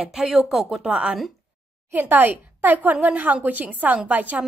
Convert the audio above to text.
Theo yêu cầu của tòa án. Hiện tại, tài khoản ngân hàng của Trịnh Sảng và cha.